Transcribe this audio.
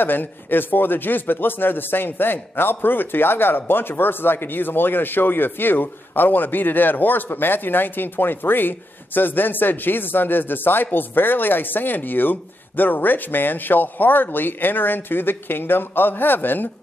Heaven is for the Jews. But listen, they're the same thing. And I'll prove it to you. I've got a bunch of verses I could use. I'm only going to show you a few. I don't want to beat a dead horse, but Matthew 19:23 says, Then said Jesus unto his disciples, Verily I say unto you, that a rich man shall hardly enter into the kingdom of heaven.